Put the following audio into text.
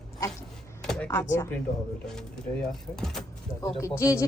একই। আচ্ছা। প্রিন্ট হবে, এটা এটাই আছে। ওকে, যে।